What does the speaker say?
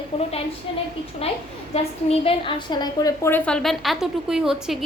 কোনো টেনশনের কিছু নাই, জাস্ট নিবেন আর সেলাই করে পরে ফেলবেন, এতটুকুই হচ্ছে।